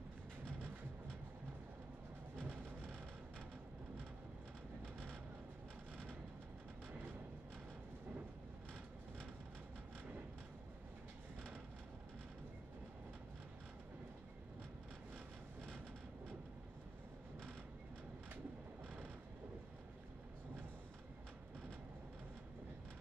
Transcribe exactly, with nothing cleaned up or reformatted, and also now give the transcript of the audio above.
(no speech)